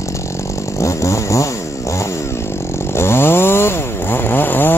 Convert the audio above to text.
(no speech)